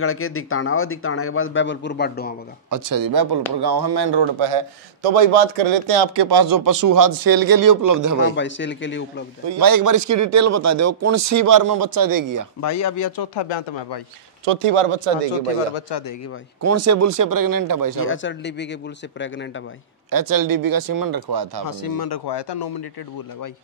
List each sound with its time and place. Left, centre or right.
0.0 s a man's voice: left
2.7 s speech: right
6.1 s a man's voice: right
8.4 s a man's voice: left
9.5 s a man's voice: right
12.5 s a man's voice: left
14.4 s speech: right
15.9 s a man's voice: left
16.6 s a man's voice: right
18.0 s a man's voice: left
20.1 s speech: right
21.6 s a man's voice: left